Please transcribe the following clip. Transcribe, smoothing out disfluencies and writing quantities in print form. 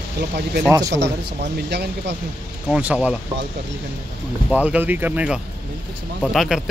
चलो पाजी पहले इनसे पता करो सामान मिल जाएगा इनके पास में। कौन सा वाला? बाल करली करने का। बाल कलरी करने का पता करते।